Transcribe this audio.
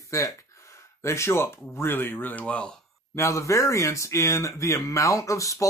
Thick. They show up really, really well. Now, the variance in the amount of